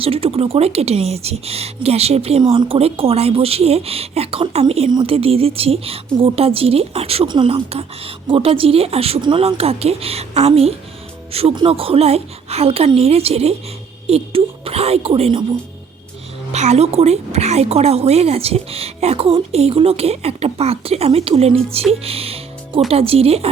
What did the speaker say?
ছোটো টুকরো করে কেটে নিয়েছি। গ্যাসের ফ্লেম অন করে কড়াই বসিয়ে এখন আমি এর মধ্যে দিয়ে দিচ্ছি গোটা জিরে আর শুকনো লঙ্কা। গোটা জিরে আর শুকনো লঙ্কাকে আমি শুকনো খোলায় হালকা নেড়ে চেড়ে একটু ফ্রাই করে নেব। ভালো করে ফ্রাই করা হয়ে গেছে। এখন এইগুলোকে একটা পাত্রে আমি তুলে নিচ্ছি। গোটা জিরে।